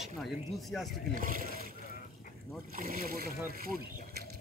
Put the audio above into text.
Enthusiastically, not thinking about her food.